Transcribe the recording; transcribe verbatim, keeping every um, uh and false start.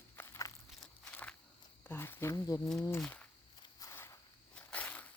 อากาศเย็นเย็น